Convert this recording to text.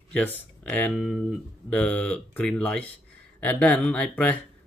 Yes, and the green light, and then I press.